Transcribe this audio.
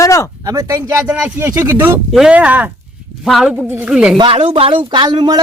હેડો. અમે ત્રણ ચાર જણા છીએ, શું કીધું? એ હા, ભાડું પૂરતું કેટલું લે? ભાડું કાલ મળે.